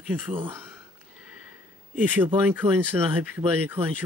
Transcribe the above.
Looking for. If you're buying coins, then I hope you can buy your coins.